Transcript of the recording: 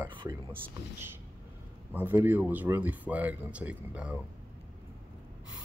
Freedom of speech. My video was really flagged and taken down.